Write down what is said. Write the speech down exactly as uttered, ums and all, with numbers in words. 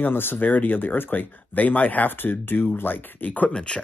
On the severity of the earthquake, they might have to do like equipment checks.